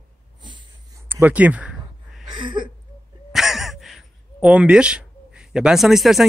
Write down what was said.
Bakayım. 11. Ya ben sana istersen